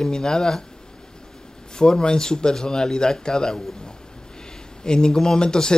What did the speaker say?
Determinada forma en su personalidad cada uno. En ningún momento se